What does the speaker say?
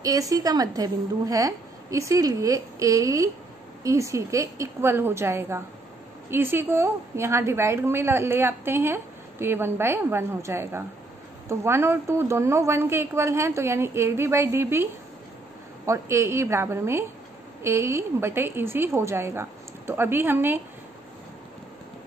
AC का मध्य बिंदु है, इसीलिए AE EC के इक्वल हो जाएगा। EC को यहाँ डिवाइड में ले आते हैं तो ये 1/1 हो जाएगा। तो 1 और 2 दोनों 1 के इक्वल हैं, तो यानी AD by DB और AE बराबर में AE बटे EC हो जाएगा। तो अभी हमने।